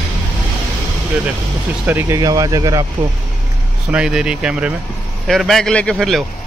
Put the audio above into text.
ये देखो कुछ इस तरीके की आवाज़ अगर आपको सुनाई दे रही है कैमरे में। यार बैग लेके फिर लो।